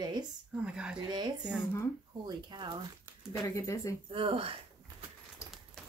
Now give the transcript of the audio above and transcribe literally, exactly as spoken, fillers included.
Days. Oh my God. Three days. Soon. Mm-hmm. Holy cow. You better get busy. Ugh.